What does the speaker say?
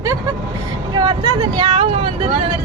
இங்க வந்து அந்த ஞாபகம் வந்து.